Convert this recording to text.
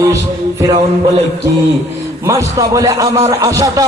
ফিরাউন বলে কি? মাস্তা বলে আমার আশাটা।